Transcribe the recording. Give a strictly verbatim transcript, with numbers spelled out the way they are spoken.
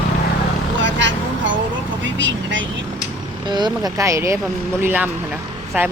กลัวทางนู้นเขารถเขาไม่วิ่งอะไรอย่างงี้ เออ มันก็ใกล้เด้มันบุรีรัมย์หั่นนะสาย